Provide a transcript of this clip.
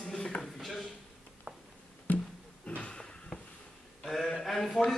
Significant feature. And for